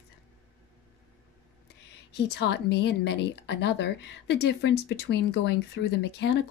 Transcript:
He taught me and many another the difference between going through the mechanical